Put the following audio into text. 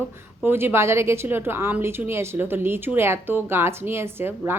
প্রভুজি বাজারে গেছিলো, একটু আম লিচু নিয়ে এসেছিলো। তো লিচুর এত গাছ নিয়ে এসেছে।